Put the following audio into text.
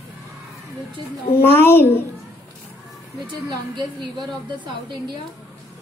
Which is Nile. Which is longest river of the South India?